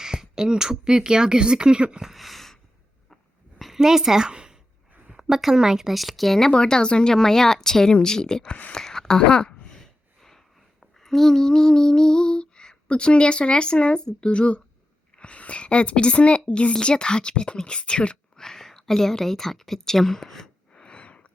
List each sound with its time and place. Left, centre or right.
0.0 s speech: centre
2.1 s a sound: centre
3.8 s a woman's voice: centre
4.3 s a sound: right
5.1 s speech: centre
6.5 s speech: left
8.4 s speech: left
8.7 s speech: centre
9.2 s speech: left
9.7 s a child's voice: centre; by 18.2 s left
18.3 s speech: centre
20.7 s a sound: left